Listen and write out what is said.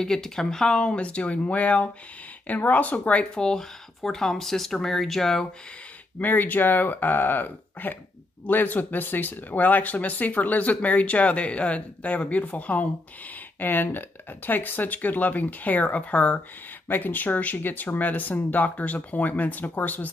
Get to come home, is doing well. And we're also grateful for Tom's sister, Mary Jo. Mary Jo lives with Miss Seifert. Well, actually, Miss Seifert lives with Mary Jo. They have a beautiful home and takes such good loving care of her, making sure she gets her medicine, doctor's appointments, and of course was